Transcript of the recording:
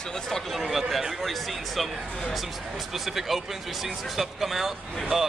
So let's talk a little bit about that. We've already seen some specific opens. We've seen some stuff come out.